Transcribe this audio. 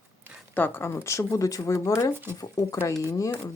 Так, а ну, чи будуть вибори в Україні в